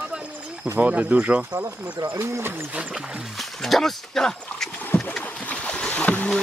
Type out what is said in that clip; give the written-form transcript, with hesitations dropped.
Wody dużo. Jamus, yala.